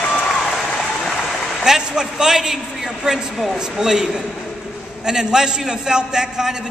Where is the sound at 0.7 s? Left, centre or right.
Centre.